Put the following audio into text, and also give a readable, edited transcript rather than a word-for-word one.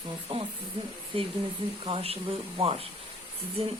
Ama sizin sevginizin karşılığı var. Sizin